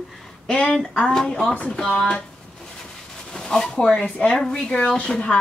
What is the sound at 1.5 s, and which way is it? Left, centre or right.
Speech, left.